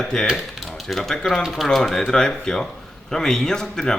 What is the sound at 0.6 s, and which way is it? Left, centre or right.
Speech, centre.